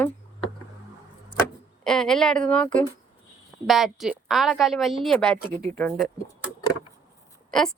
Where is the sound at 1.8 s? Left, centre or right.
Centre.